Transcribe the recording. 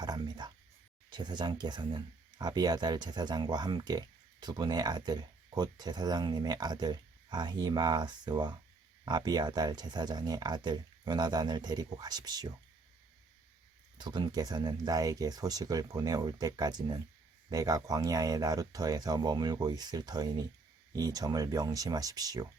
바랍니다. 제사장께서는 아비아달 제사장과 함께 두 분의 아들, 곧 제사장님의 아들 아히마아스와 아비아달 제사장의 아들 요나단을 데리고 가십시오. 두 분께서는 나에게 소식을 보내올 때까지는 내가 광야의 나루터에서 머물고 있을 터이니 이 점을 명심하십시오.